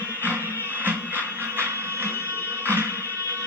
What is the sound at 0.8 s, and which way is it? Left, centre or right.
Music, right.